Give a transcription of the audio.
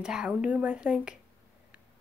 Houndoom, I think.